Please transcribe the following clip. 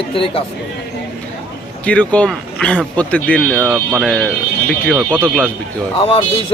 কাজ করি। কিরকম প্রত্যেক দিন মানে বিক্রি হয়, কত গ্লাস বিক্রি হয়? আমার 200।